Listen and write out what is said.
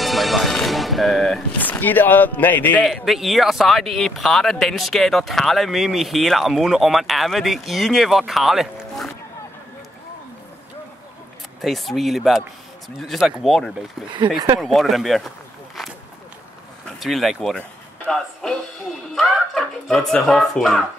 My mind. Nej, det Det er så det er prater danske, der taler med mig hele munden, og man anvender ikke vokale. Tastes really bad. It's just like water, basically. Tastes more water than beer. It's really like water. What's a Hofhuhn?